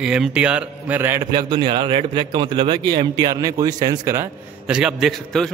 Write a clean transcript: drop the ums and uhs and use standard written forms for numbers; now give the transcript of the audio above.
MTR में red flag तो नहीं आ रहा। रेड फ्लैग का मतलब है कि MTR ने कोई सेंस करा है। जैसे कि आप देख सकते हो।